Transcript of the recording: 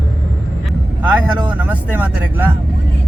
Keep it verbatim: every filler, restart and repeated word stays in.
Hi, hello, ನಮಸ್ತೆ ಮಾತಾರೆಗ್ಲ.